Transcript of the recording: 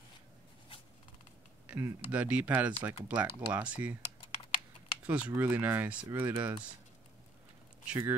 And the D-pad is like a black glossy. Feels really nice. It really does. Trigger.